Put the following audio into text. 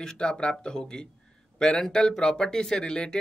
प्रतिष्ठा प्राप्त होगी। पेरेंटल प्रॉपर्टी से रिलेटेड।